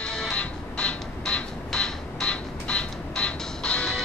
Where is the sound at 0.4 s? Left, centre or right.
Left.